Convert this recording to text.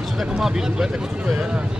Co to jako má být vůbec, jako co to je?